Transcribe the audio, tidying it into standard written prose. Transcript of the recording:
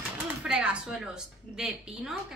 Un fregasuelos de pino, que